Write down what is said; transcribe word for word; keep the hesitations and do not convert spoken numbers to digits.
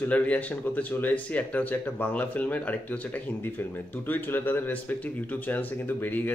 Trailer reaction করতে চলে এসেছি। একটা হচ্ছে একটা বাংলা ফিল্মের, আরেকটি হচ্ছে একটা হিন্দি ফিল্মের। দুটোই ট্রেলার তাদের রেসপেক্টিভ ইউটিউব চ্যানেলসে কিন্তু বেরিয়ে গেছে।